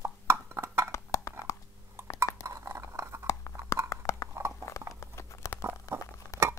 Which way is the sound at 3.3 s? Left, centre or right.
Left.